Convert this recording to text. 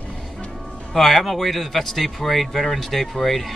All right, on my way to the Vets Day Parade, Veterans Day Parade.